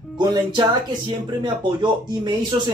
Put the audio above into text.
Con la hinchada que siempre me apoyó y me hizo sentir.